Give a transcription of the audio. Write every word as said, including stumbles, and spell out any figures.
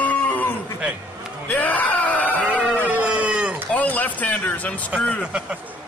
Hey. Yeah! All left-handers, I'm screwed.